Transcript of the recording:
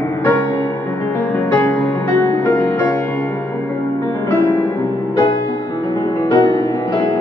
(no speech)